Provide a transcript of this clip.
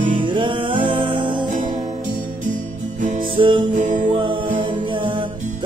Semuanya.